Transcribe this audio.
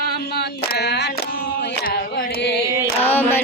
રમતા નો આવડે. અમને.